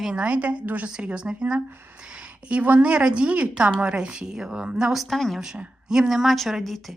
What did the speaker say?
Війна йде, дуже серйозна війна. І вони радіють там у Ерефії на останнє вже. Їм нема чого радіти.